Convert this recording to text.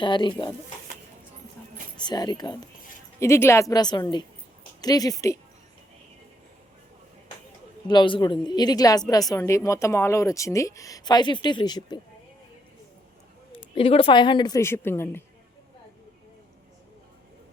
శారీ కాదు, శారీ కాదు. ఇది గ్లాస్ బ్రాస్ అండి, 350. బ్లౌజ్ కూడా ఉంది. ఇది గ్లాస్ బ్రాస్ అండి, మొత్తం ఆల్ ఓవర్ వచ్చింది. 550 free shipping. ఇది కూడా 500 ఫ్రీ షిప్పింగ్ అండి.